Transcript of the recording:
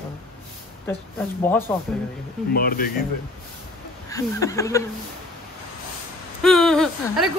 Touch touch बहुत soft है। मार देगी इसे। अरे।